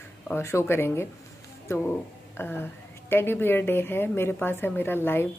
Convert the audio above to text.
Show करेंगे। तो teddy bear day है, मेरे पास है मेरा लाइव।